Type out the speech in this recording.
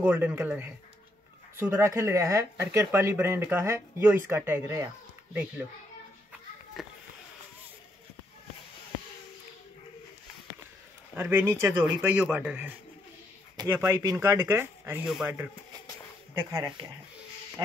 Golden colour है, सुथरा खिल रहा है और कृपाली ब्रांड का है। यो इसका टैग रहा, देख लो। और वे नीचे जोड़ी पे यो बॉर्डर है, ये पाइपिंग काट के और यो बॉर्डर दिखा रखा है।